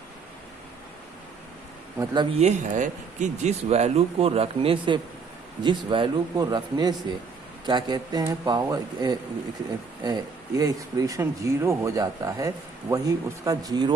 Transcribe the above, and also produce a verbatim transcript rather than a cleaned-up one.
मतलब ये है कि जिस वैल्यू को रखने से जिस वैल्यू को रखने से क्या कहते हैं पावर ये एक्सप्रेशन जीरो हो जाता है, वही उसका जीरो।